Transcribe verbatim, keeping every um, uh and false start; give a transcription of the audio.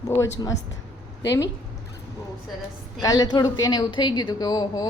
બહુ જ મસ્ત. રેમી? બહુ સરસ. કાલે થોડુંક એને એવું થઈ ગયું હતું કે ઓહો.